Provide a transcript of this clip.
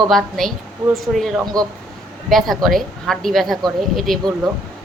বাত নেই, পুরো শরীরের অঙ্গ ব্যথা করে, হাড্ডি ব্যথা করে, এটাই বললো।